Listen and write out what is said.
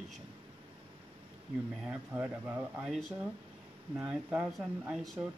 You may have heard about ISO 9000, ISO.